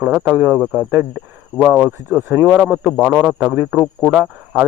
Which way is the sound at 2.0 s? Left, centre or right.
Right.